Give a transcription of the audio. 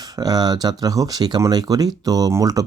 যাত্রা হোক সেই কামনাই করি। তো মূল।